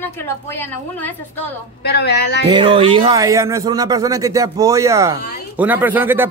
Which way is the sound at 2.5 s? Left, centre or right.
Centre.